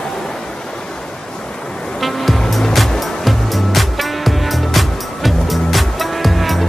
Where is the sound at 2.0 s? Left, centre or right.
Centre.